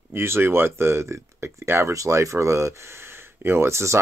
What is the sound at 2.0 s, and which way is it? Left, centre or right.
Speech, right.